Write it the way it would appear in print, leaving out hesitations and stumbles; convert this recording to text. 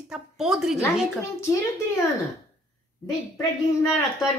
Tá podre de rica. Larga De mentira, Adriana. Bem, prédio moratório.